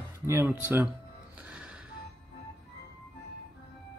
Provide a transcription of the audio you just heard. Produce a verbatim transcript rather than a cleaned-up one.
Niemcy.